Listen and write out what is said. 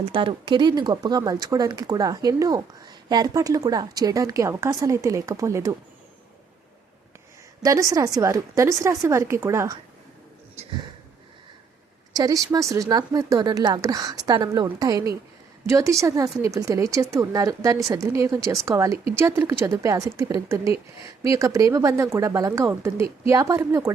వెళ్తారు. కెరీర్ని గొప్పగా మలుచుకోవడానికి కూడా ఎన్నో ఏర్పాట్లు కూడా చేయడానికి అవకాశాలు అయితే లేకపోలేదు. ధనుసు రాశి వారు. ధనుసు రాశి వారికి కూడా చరిష్మా, సృజనాత్మక ధోరణులు అగ్రస్థానంలో ఉంటాయని జ్యోతిష శాస్త్ర నిపుణులు తెలియజేస్తూ ఉన్నారు. దాన్ని సద్వినియోగం చేసుకోవాలి. విద్యార్థులకు చదువుపై ఆసక్తి పెరుగుతుంది. మీ యొక్క ప్రేమ బంధం కూడా బలంగా ఉంటుంది. వ్యాపారంలో కూడా.